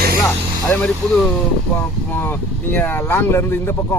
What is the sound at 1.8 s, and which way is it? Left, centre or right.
Speech, left.